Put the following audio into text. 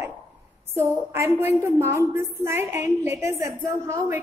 So I am going to mount this slide and let us observe how it